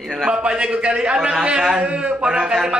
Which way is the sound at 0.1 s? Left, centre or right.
Centre.